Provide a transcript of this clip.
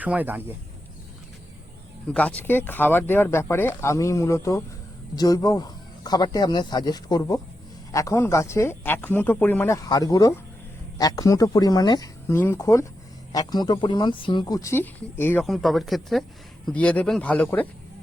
সময় দাঁড়িয়ে। গাছকে খাবার দেওয়ার ব্যাপারে আমি মূলত জৈব খাবারটাই আপনাদের সাজেস্ট করব। এখন গাছে এক মুঠো পরিমাণে হাড় গুঁড়ো, এক মুঠো পরিমাণে নিমখোল, এক মুঠো পরিমাণ শিংকুচি এই রকম টবের ক্ষেত্রে দিয়ে দেবেন ভালো করে।